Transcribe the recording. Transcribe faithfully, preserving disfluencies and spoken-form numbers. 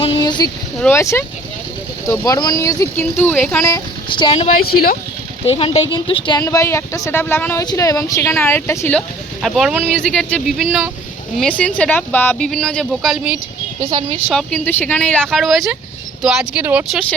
Music রয়েছে। তো Barman music কিন্তু এখানে স্ট্যান্ড বাই ছিল। তো এখানটায় কিন্তু স্ট্যান্ড বাই একটা সেট লাগানো হয়েছিল এবং সেখানে আরেকটা ছিল। আর বর্মন মিউজিকের যে বিভিন্ন মেশিন সেট বা বিভিন্ন যে vocal meet, pressure meet সব কিন্তু সেখানেই রাখা রয়েছে। তো আজকের রোড শো।